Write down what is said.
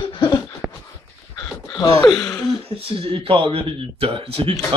Oh. You can't be you dirty.